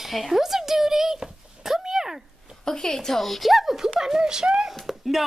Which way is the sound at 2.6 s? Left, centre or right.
Centre.